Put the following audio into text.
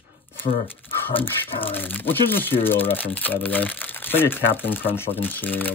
For crunch time, which is a cereal reference, by the way. It's like a Captain Crunch looking cereal.